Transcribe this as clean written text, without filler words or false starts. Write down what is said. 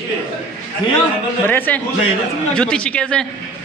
مریسیں؟ نہیں، نہیں۔ جتی چھکیسیں؟